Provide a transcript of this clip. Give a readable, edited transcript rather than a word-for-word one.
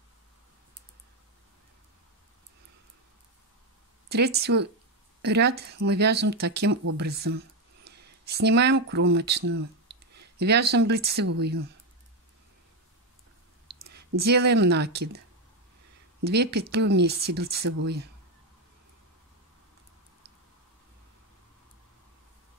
Третий ряд мы вяжем таким образом. Снимаем кромочную, вяжем лицевую, делаем накид, 2 петли вместе лицевой.